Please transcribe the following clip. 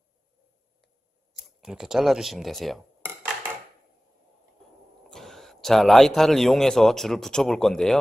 이렇게 잘라주시면 되세요. 자, 라이터를 이용해서 줄을 붙여 볼 건데요.